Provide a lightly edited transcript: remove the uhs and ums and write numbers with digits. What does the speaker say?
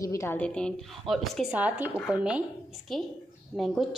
ये भी डाल देते हैं। और उसके साथ ही ऊपर मैं इसके मैंगो।